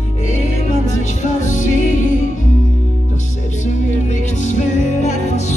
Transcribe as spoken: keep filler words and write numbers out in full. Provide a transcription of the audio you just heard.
Ehe man sich versieht, doch selbst im Nichts will etwas.